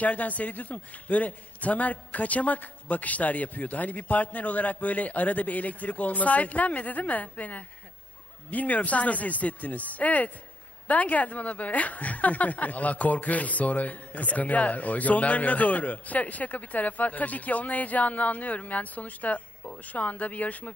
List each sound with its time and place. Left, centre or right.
0.0 s a woman's voice: left